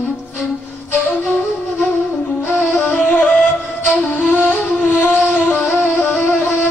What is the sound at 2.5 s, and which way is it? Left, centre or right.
Music, left.